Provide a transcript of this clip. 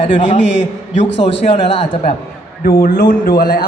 เดี๋ยวนี้มียุคโซเชียลนะเราอาจจะแบบดูรุ่นดูอะไร